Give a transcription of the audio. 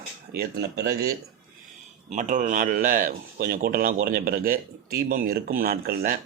ஏற்றின பிறகு மற்றொரு நாளில் கொஞ்சம் கூட்டம்லாம் குறைஞ்ச பிறகு தீபம் இருக்கும் நாட்களில்.